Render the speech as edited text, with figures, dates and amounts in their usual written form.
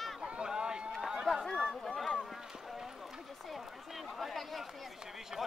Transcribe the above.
Više, više.